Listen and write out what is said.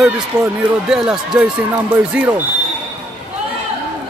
Service po ni Rodelas, jersey number 0.